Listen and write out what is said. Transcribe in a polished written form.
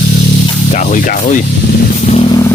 Kahoy, kahoy.